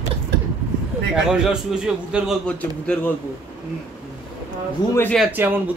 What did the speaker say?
এখন সব শুয়ে শুয়ে ভূতের গল্প হচ্ছে, ভূতের গল্প। ঘুম এসে যাচ্ছে এমন।